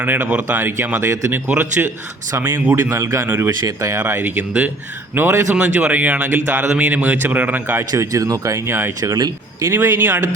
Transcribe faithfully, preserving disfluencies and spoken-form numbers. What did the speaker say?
പുറത്തായിരിക്കാം അദ്ദേഹത്തിന് കുറച്ച് സമയം കൂടി നൽകാൻ ഒരു പക്ഷേ തയ്യാറായിരിക്കുന്നത്. നോറയെ സംബന്ധിച്ച് പറയുകയാണെങ്കിൽ താരതമ്യേന മികച്ച പ്രകടനം കാഴ്ചവെച്ചിരുന്നു കഴിഞ്ഞ ആഴ്ചകളിൽ. എനിവേ, ഇനി അടുത്ത.